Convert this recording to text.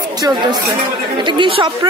চলতেছে। এটা কি সব?